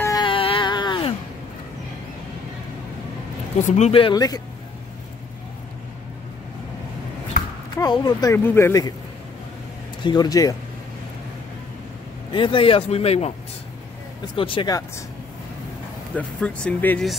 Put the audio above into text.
Want some blueberry and lick it? Come on, open up the thing of blueberry and lick it. You can go to jail. Anything else we may want? Let's go check out the fruits and veggies.